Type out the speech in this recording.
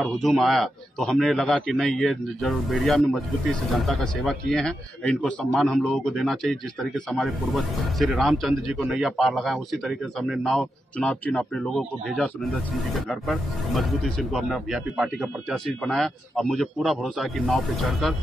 हुजूम आया तो हमने लगा कि नहीं, ये जरूर बैरिया में मजबूती से जनता का सेवा किए हैं, इनको सम्मान हम लोगों को देना चाहिए। जिस तरीके से हमारे पूर्वज श्री रामचंद्र जी को नैया पार लगाए, उसी तरीके से हमने नाव चुनाव चिन्ह अपने लोगों को भेजा सुरेंद्र सिंह जी के घर पर, मजबूती से इनको हमने वीआईपी पार्टी का प्रत्याशी बनाया। अब मुझे पूरा भरोसा है कि नाव पे चढ़कर।